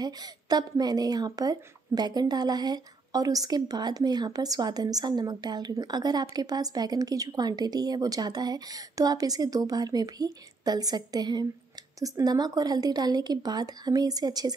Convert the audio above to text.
है तब मैंने यहाँ पर बैगन डाला है और उसके बाद मैं यहाँ पर स्वाद अनुसार नमक डाल रही हूँ। अगर आपके पास बैगन की जो क्वांटिटी है वो ज़्यादा है तो आप इसे 2 बार में भी तल सकते हैं। तो नमक और हल्दी डालने के बाद हमें इसे अच्छे से